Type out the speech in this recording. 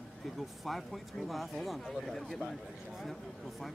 Okay, go 5.3 left. Hold on. I gotta get my. Yep, go 5.